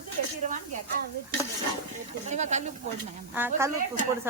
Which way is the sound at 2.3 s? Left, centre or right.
Right.